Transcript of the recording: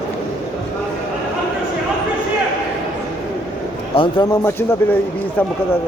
Antrenman maçında bile bir insan bu kadar.